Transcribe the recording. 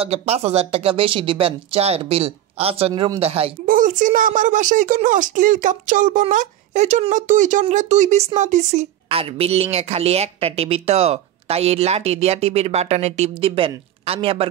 লগে 5000 টাকা বেশি দিবেন চায়ের বিল। আসেন রুম দেখাই। বলছি না আমার বাসায় কোনো অশ্লীল কাপ চলবো না, এজন্য দুইজন রে দুই বিছনা দিছি। আর বিল্ডিং এ খালি একটা টিভি তো, তাই এই লাঠি দিয়া টিভির বাটনে টিপ দিবেন। আমি আবার।